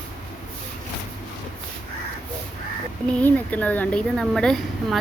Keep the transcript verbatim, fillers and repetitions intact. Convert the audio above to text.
പിന്നെ ഈ നിൽക്കുന്നത് കണ്ടു, ഇത് നമ്മുടെ.